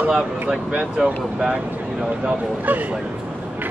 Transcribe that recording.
Up. It was like bent over back, you know, double, just like.